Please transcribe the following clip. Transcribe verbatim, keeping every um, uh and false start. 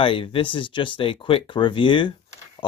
Hi, this is just a quick review.